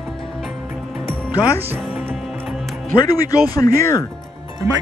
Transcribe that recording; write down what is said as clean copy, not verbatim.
Guys, where do we go from here? Am I